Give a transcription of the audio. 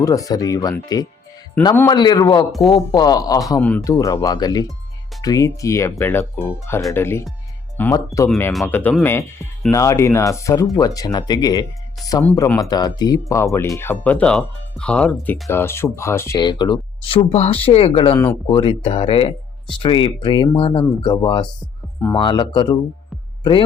ದೂರ ಸರಿಯುವಂತೆ ನಮ್ಮಲ್ಲಿರುವ ಕೋಪ, ಅಹಂ ದೂರವಾಗಲಿ, ಪ್ರೀತಿಯ ಬೆಳಕು ಹರಡಲಿ. ಮತ್ತೊಮ್ಮೆ ಮಗದೊಮ್ಮೆ ನಾಡಿನ ಸರ್ವ ಜನತೆಗೆ ಸಂಭ್ರಮದ ದೀಪಾವಳಿ ಹಬ್ಬದ ಹಾರ್ದಿಕ ಶುಭಾಶಯಗಳು. ಶುಭಾಶಯಗಳನ್ನು ಕೋರಿದ್ದಾರೆ ಶ್ರೀ ಪ್ರೇಮಾನಂದ್ ಗವಾಸ್, ಮಾಲಕರು.